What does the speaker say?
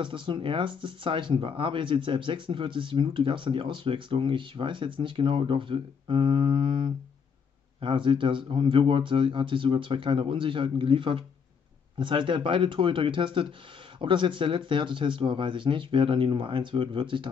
Dass das nun erstes Zeichen war. Aber ihr seht selbst, 46. Minute gab es dann die Auswechslung. Ich weiß jetzt nicht genau, doch, ja, seht ihr, Mvogo hat sich sogar zwei kleinere Unsicherheiten geliefert. Das heißt, er hat beide Torhüter getestet. Ob das jetzt der letzte Härtetest war, weiß ich nicht. Wer dann die Nummer 1 wird, wird sich dann